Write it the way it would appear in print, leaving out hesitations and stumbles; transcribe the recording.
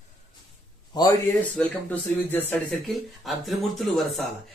Hi dears, welcome to Sri Vidya Study Circle. I'm Trimurthulu Varasala.